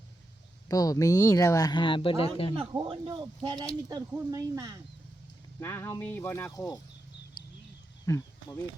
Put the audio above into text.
บ่มีแล้วว่าหาเบิดแล้ว อ๋อ มีหมากคูนอยู่ แค่ไรมีต้นคูนไม่มีหมาก นาเฮามีบ่นาโคก บ่มี